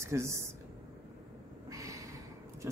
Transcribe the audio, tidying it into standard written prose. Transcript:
Because